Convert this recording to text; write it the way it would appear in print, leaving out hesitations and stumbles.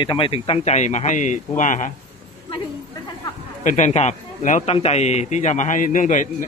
ทำไมถึงตั้งใจมาให้ผู้ว่าฮะ หมายถึงเป็นแฟนคลับค่ะ เป็นแฟนคลับ แล้วตั้งใจที่จะมาให้เนื่องด้วย